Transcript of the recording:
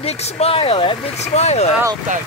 Big smile, hè? Big smile, hè? Altijd.